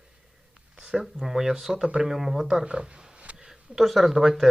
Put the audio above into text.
Це моя 100-та преміум аватарка. Ну, тож зараз давайте.